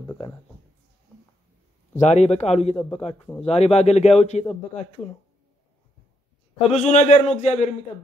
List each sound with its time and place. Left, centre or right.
0.0 s a sound: centre
2.0 s a man's voice: left
6.7 s a man's voice: left